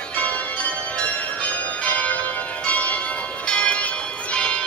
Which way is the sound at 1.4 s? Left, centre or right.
Left.